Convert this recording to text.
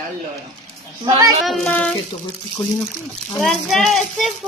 Allora. Mamma. Pacchetto quel piccolino qui. Guardate.